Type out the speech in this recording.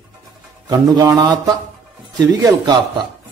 കണ്ണുകാണാത്ത, ചെവി കേൾക്കാത്ത.